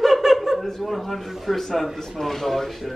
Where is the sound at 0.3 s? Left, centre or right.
Centre.